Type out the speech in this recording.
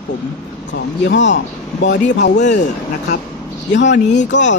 ผมของยี่ห้อ Body Power นะครับ ยี่ห้อนี้ก็